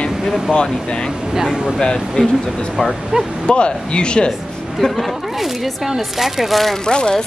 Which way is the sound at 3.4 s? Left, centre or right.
Left.